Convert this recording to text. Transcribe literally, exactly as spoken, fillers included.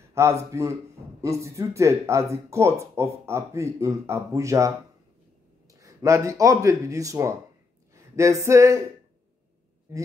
Has been instituted at the Court of Appeal in Abuja. Na the update be this one. Dem say.